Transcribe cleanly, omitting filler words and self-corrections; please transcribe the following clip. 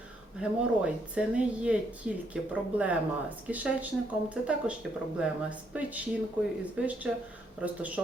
Геморой – це не є тільки проблема з кишечником, це також є проблема з печінкою і з вище розташованим.